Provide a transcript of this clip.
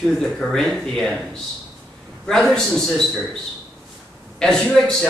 To the Corinthians. Brothers and sisters, as you accept